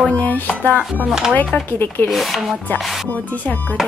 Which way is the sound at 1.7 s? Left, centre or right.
Left.